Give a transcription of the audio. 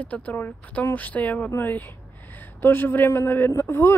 Этот ролик, потому что я в одно и то же время, наверное, выложу.